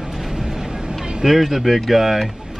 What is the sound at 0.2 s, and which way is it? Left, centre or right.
Vehicle, centre.